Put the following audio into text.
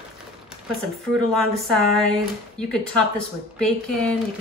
Put some fruit alongside. You could top this with bacon. You